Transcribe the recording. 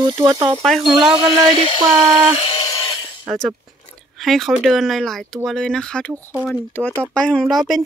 ดูตัวต่อไปของเรากันเลยดีกว่า เราจะ ให้เขาเดินหลาย ๆ ตัวเลยนะคะทุกคน ตัวต่อไปของเราเป็น